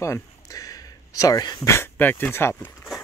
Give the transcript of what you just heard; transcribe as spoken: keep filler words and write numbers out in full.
Fun. Sorry, back to the topic.